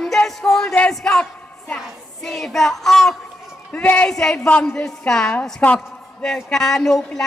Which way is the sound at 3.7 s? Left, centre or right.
Centre.